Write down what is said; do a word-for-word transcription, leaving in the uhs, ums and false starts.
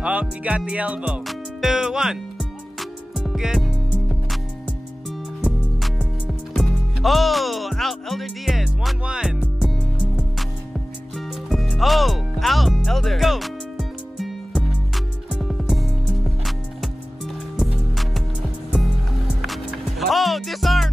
Oh, you got the elbow. Two, one. Good. Oh, out, Elder Diaz, one, one. Oh, out, Elder. Go. Oh, disarm.